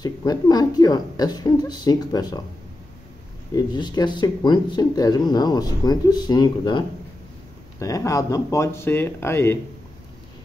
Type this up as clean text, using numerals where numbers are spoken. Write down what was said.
50, mas aqui, ó, é 55, pessoal. Ele diz que é 50 centésimos, não, é 55, tá? Tá errado, não pode ser aí.